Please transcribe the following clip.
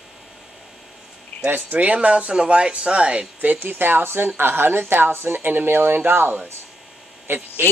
There's three amounts on the right side, 50,000, 100,000, and $1 million. If